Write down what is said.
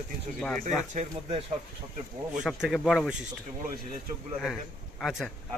300 KG. এটাই হচ্ছে এর মধ্যে সবচেয়ে বড় বৈশিষ্ট্য। সব থেকে বড় বৈশিষ্ট্য। সবচেয়ে বড় বৈশিষ্ট্য, এই চোখগুলো দেখেন। আচ্ছা। আর